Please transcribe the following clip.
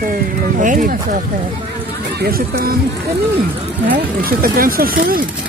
אין משהו אחר. יש את המתקנים, יש את הגן שעשועים.